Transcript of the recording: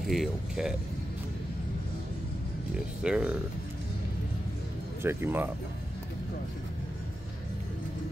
Hellcat. Yes, sir. Check him out.